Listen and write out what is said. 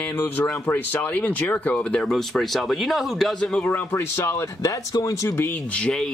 Moves around pretty solid. Even Jericho over there moves pretty solid. But you know who doesn't move around pretty solid? That's going to be J.